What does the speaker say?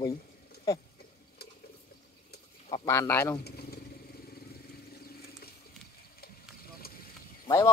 វិញអត់បានដែរនោះ។